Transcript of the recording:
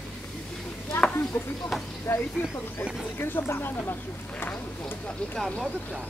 תעיפי אותו, תזרקי לשם בננה משהו. נו, תעמוד אתה.